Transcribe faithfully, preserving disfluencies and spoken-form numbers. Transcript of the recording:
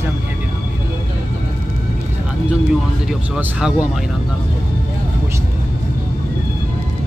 해변입니다. 안전요원들이 없어서 사고가 많이 난다는 곳인데.